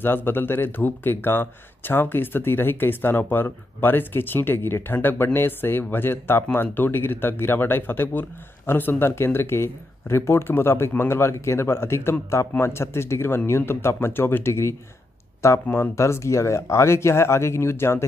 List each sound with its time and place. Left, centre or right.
0.0 s speech: left